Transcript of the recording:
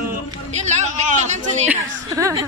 Yun lang, bigta ng tsinelas.